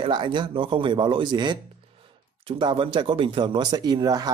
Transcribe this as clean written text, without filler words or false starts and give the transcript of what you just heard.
Lại nhé, nó không hề báo lỗi gì hết. Chúng ta vẫn chạy code bình thường, nó sẽ in ra.